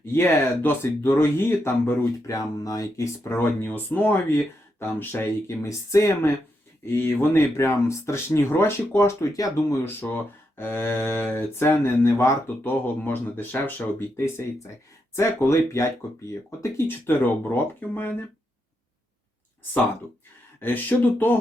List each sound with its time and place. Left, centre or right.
0.1 s speech: left
2.3 s speech: left
3.2 s speech: left
7.0 s speech: left
7.3 s speech: left
12.8 s speech: left
20.6 s speech: left